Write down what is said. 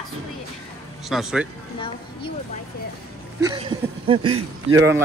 Sweet. It's not sweet? No, you would like it. You don't like.